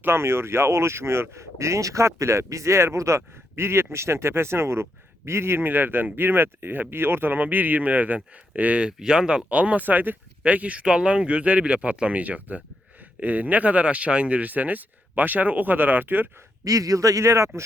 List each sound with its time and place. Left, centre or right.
0.0 s speech: right
8.9 s speech: centre; by 16.3 s right
16.6 s speech: right